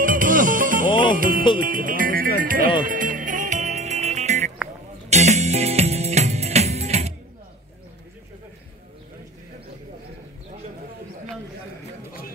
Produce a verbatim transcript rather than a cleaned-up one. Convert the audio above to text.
Oo, hoş bulduk. Tamam.